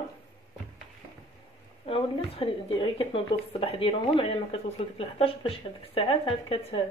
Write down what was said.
اولا تخلي غير كتنوضوا في الصباح ديروهم على ما كتوصل ديك 11، باش هذيك الساعات عاد.